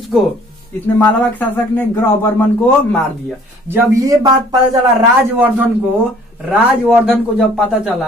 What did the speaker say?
इसने मालवा के शासक ने ग्रहवर्मन को मार दिया। जब ये बात पता चला राजवर्धन को जब पता चला।